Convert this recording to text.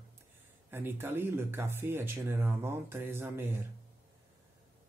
En Italie, le café est généralement très amer.